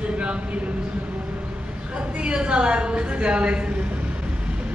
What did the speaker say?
कति यो चलाएको कस्तो झ्याउ लागिसक्यो।